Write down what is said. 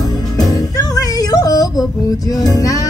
The way you hope about you now.